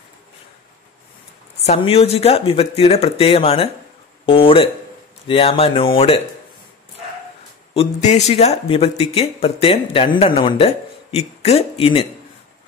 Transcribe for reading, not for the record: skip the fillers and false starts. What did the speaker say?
സംയോജിക വിഭക്തിയുടെ പ്രത്യയമാണ് ഓട്, രാമനോട്. ഉദ്ദേശിക വിഭക്തിക്ക് പ്രത്യയം രണ്ടെണ്ണമുണ്ട്, ഇക്ക്, ഇന്.